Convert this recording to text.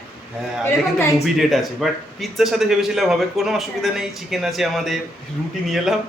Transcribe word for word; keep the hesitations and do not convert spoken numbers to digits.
হ্যাঁ, আজকে কিন্তু মুভি ডেট আছে, বাট পিৎজার সাথে ভেবেছিলাম হবে, কোনো অসুবিধা নেই, চিকেন আছে আমাদের, রুটি নিয়ে এলাম।